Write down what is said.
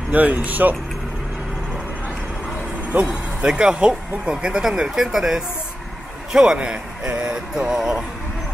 よいしょ。どうも、大家好、香港健太チャンネル健太です。今日はね、